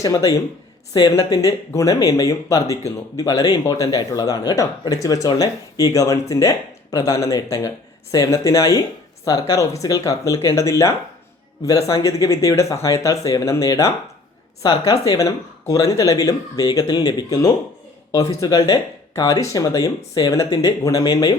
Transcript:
ക്ഷമതയും സേവനത്തിന്റെ ഗുണമേന്മയും വർദ്ധിക്കുന്നു. ഇത് വളരെ ഇമ്പോർട്ടന്റ് ആയിട്ടുള്ളതാണ് കേട്ടോ. പഠിച്ചു വെച്ചോളെ ഈ ഗവേണൻസിന്റെ പ്രധാന നേട്ടങ്ങൾ. സേവനത്തിനായി സർക്കാർ ഓഫീസുകൾ കാത്തു നിൽക്കേണ്ടതില്ല. വിവരസാങ്കേതിക വിദ്യയുടെ സഹായത്താൽ സേവനം നേടാം. സർക്കാർ സേവനം കുറഞ്ഞ ചെലവിലും വേഗത്തിലും ലഭിക്കുന്നു. ഓഫീസുകളുടെ കാര്യക്ഷമതയും സേവനത്തിന്റെ ഗുണമേന്മയും.